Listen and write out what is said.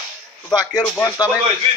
O vaqueiro Vando também.